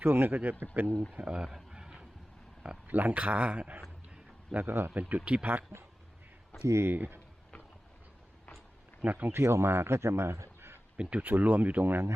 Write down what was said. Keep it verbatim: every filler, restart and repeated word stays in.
ช่วงนี้ก็จะเป็นเอ่อ ร้านค้า แล้วก็เป็นจุดที่พัก ที่ นักท่องเที่ยวมาก็จะมาเป็นจุดศูนย์รวมอยู่ตรงนั้น